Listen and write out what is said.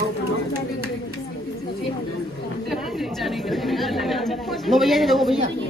लो भैया, ये देखो भैया।